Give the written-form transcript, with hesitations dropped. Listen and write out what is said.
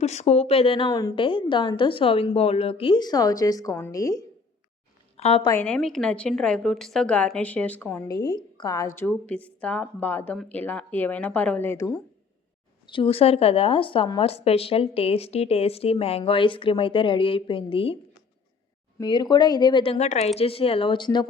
ఇప్పుడు స్కూప్ ఏదైనా ఉంటే దాంతో సర్వింగ్ బౌల్లోకి సర్వ్ చేసుకోండి. ఆ పైన మీకు నచ్చిన డ్రై ఫ్రూట్స్తో గార్నిష్ చేసుకోండి. కాజు, పిస్తా, బాదం ఇలా ఏవైనా పర్వాలేదు. చూసారు కదా, summer special tasty tasty mango ice cream అయితే రెడీ అయిపోయింది. మీరు కూడా ఇదే విధంగా ట్రై చేసి ఎలా వచ్చిందో.